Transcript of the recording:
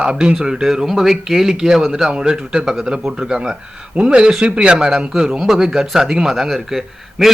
அப்படின்னு சொல்லிட்டு ரொம்பவே கேளிக்கையாக வந்துட்டு அவங்களோட ட்விட்டர் பக்கத்தில் போட்டிருக்காங்க. உண்மையிலேயே ஸ்ரீபிரியா மேடம்க்கு ரொம்பவே கட்ஸ் அதிகமாக தாங்க இருக்குது. மேலும்.